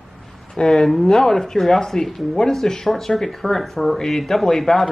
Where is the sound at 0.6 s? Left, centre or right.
Centre.